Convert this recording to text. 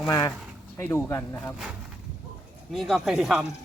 มาให้ดูกันนะครับ นี่ก็พยายาม